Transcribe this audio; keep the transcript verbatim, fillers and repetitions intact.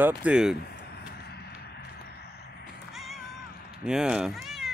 Up, dude? Yeah.